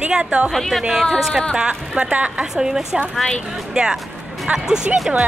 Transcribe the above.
りがとう、本当に楽しかった。また遊びましょう。はい。では、じゃあ閉めてもら